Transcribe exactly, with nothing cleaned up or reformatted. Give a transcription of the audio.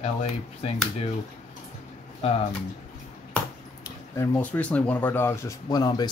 L A thing to do. Um, and most recently, one of our dogs just went on basically.